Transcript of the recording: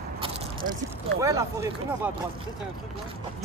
Ouais, la forêt, venez, on va à droite. Peut-être il y a un truc là.